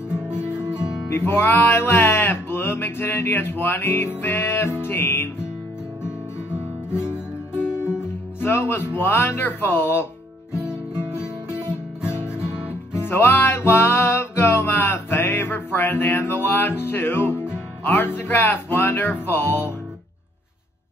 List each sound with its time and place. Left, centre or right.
0.1 s music: centre
1.1 s music: left
6.9 s music: centre
8.4 s music: left
11.4 s music: left
12.4 s music: centre
12.9 s music: left